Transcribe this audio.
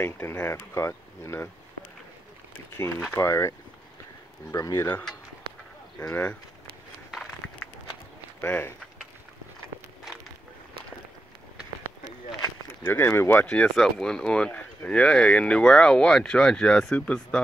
Length and half cut, you know. The King Pirate in Bermuda, you know. Bang. You're gonna be watching yourself one on, yeah, in the world, watch, you're a superstar.